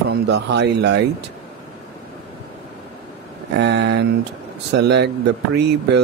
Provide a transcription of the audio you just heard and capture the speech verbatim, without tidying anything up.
From the highlight and select the pre-built.